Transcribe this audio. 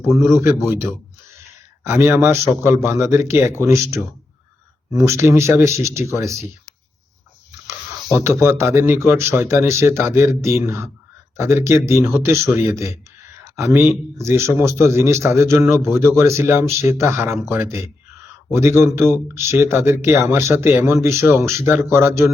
সম্পূর্ণরূপে বৈধ। আমি আমার সকল বান্দাদেরকে একনিষ্ঠ মুসলিম হিসাবে সৃষ্টি করেছি। অতঃপর তাদের নিকট শয়তান এসে তাদেরকে দ্বীন হতে সরিয়ে দেয়। আমি যে সমস্ত জিনিস তাদের জন্য বৈধ করেছিলাম সে তা হারাম করে দেয়। অধিকন্তু সে তাদেরকে আমার সাথে এমন বিষয় অংশীদার করার জন্য।